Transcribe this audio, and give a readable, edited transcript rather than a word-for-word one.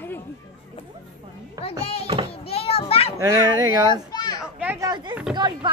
Oh, they are back. There he goes. Oh, there goes. This is going.